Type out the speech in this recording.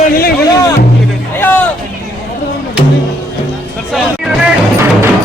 Ayo.